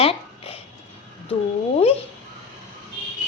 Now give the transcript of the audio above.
1, 2।